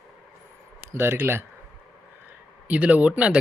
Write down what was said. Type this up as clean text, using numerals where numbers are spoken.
இந்த இருக்குல்ல, இதில் ஒட்டின அந்த